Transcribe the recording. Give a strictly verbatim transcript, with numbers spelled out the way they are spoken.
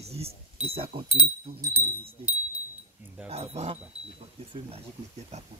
Existe et ça continue toujours d'exister. Avant, le portefeuille magique n'était pas populaire.